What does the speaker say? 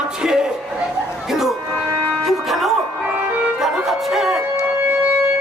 কিন্তু কিন্তু কেন কেন কাঁদছে?